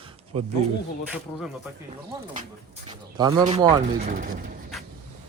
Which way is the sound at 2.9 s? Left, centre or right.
Centre.